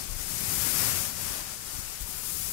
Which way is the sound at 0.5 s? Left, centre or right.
Left.